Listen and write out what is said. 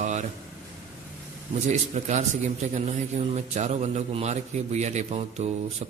और मुझे इस प्रकार से गेम प्ले करना है कि उनमें चारों बंदों को मार के बुया ले पाऊँ। तो सब।